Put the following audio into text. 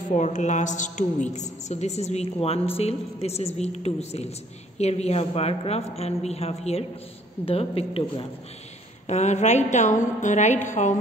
For last 2 weeks. So this is week 1 sale, this is week 2 sales. Here we have bar graph and we have here the pictograph. Write how